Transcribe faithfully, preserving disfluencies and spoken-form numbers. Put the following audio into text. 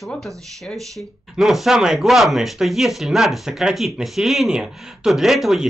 Чего-то защищающий. Но самое главное, что если надо сократить население, то для этого есть